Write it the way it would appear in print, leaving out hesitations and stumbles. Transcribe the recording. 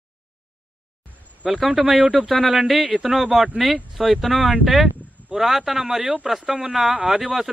Welcome to my YouTube channel అండి, ఇథనో botany. So ఇథనో అంటే పురాతన మరియు ప్రస్తుతం ఉన్న ఆదివాసుల.